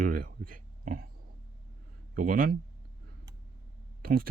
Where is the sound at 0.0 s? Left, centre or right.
Right.